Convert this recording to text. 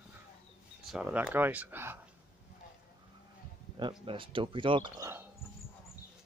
Sorry about that, guys. Yep, there's Dopey Dog.